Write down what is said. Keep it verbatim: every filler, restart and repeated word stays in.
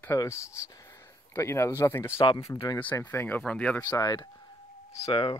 posts. But, you know, there's nothing to stop them from doing the same thing over on the other side. So.